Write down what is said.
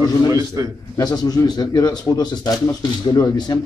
Žurnalistai. Mes esam žurnalistai. Yra spaudos įstatymas, kuris galioja visiems.